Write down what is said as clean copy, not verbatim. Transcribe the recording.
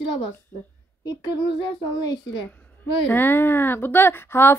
Yeşile bastı. İlk kırmızıya sonra yeşile. Böyle. He, bu da.